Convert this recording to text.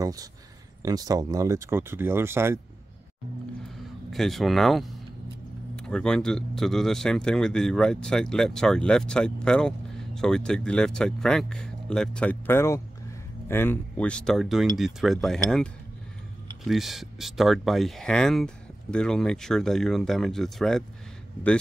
Installed. Now let's go to the other side. Okay, so now we're going to do the same thing with the left side pedal. So we take the left side crank, left side pedal, and we start doing the thread by hand. Please start by hand. That'll make sure that you don't damage the thread. This